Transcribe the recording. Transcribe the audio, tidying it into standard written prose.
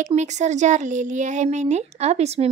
एक mixer jar ले लिया है मैंने। अब इसमें।